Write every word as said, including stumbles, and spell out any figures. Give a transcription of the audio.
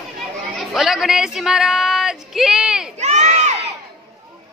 बोलो गणेश जी महाराज की।